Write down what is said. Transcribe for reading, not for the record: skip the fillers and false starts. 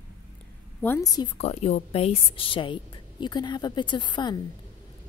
Once you've got your base shape, you can have a bit of fun.